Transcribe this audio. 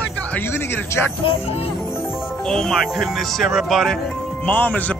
My God, are you going to get a jackpot, Mom? Oh my goodness, everybody. Mom is